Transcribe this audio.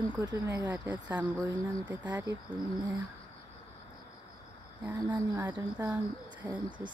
구름에 가려서 안 보이는데 달이 보이네요. 하나님 아름다운 자연 주신.